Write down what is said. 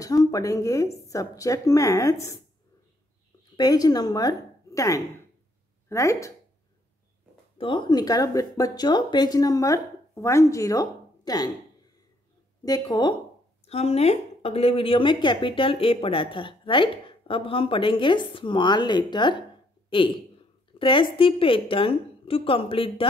हम पढ़ेंगे subject maths page number 10, right. तो निकालो बच्चों पेज नंबर 1010। देखो हमने अगले वीडियो में कैपिटल ए पढ़ा था, राइट। अब हम पढ़ेंगे small letter A. Trace the pattern to complete the